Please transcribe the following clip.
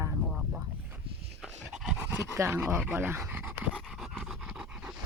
างออกบ่ สิกางออกบ่ล่ะ